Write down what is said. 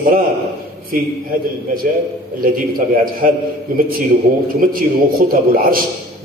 الاستمرار في هذا المجال الذي بطبيعة الحال تمثله خطب العرش.